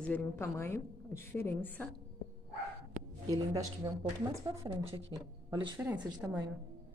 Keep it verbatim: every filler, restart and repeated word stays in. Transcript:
Verem o tamanho, a diferença. E ele ainda acho que vem um pouco mais pra frente aqui. Olha a diferença de tamanho.